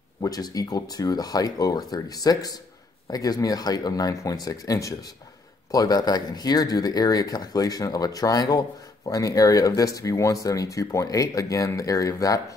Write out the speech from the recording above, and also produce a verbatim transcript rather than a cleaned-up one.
which is equal to the height over thirty-six. That gives me a height of nine point six inches. Plug that back in here, do the area calculation of a triangle. Find the area of this to be one seventy-two point eight. Again, the area of that